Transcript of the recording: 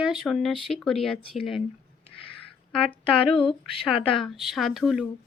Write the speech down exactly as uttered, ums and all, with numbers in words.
সন্ন্যাসী করিয়াছিলেন। আর তারক সাদা সাধু লোক।